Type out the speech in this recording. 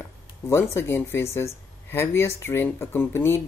Once again faces heaviest rain accompanied